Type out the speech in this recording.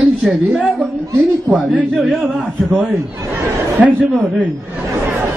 Felice, vieni, vieni qua, vieni. Io faccio poi. Non si può.